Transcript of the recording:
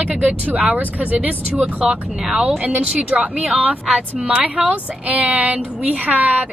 Like a good 2 hours because it is 2 o'clock now. And then she dropped me off at my house and we have